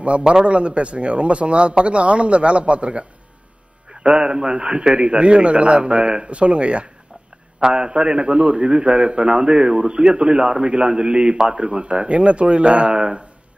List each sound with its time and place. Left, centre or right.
0.2 s a man's voice: centre
0.5 s speech: right
3.9 s a man's voice: right